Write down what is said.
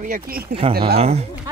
Aquí, de este lado.